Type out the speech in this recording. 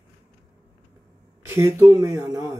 खेतों में अनाज।